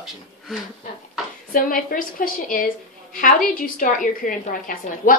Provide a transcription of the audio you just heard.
Okay. So my first question is, how did you start your career in broadcasting? Like, what